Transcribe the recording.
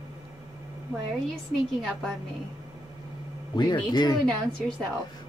Why are you sneaking up on me? You need to announce yourself.